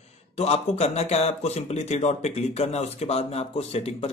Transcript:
तो आपको करना क्या है, आपको सिंपली 3 डॉट पे क्लिक करना है। उसके बाद में आपको सेटिंग पर